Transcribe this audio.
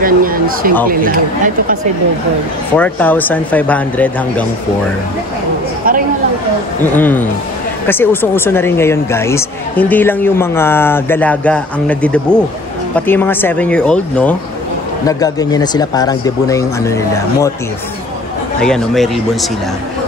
Ganyan, simple lang. Ito kasi double. 4,500 hanggang 4. Pareho lang to. Kasi usong-uso na rin ngayon, guys, hindi lang yung mga dalaga ang nagde-debut. Pati yung mga 7-year-old, no? Nagaganyan na sila, parang debut na yung ano nila, motif. Ayan, no, may ribbon sila.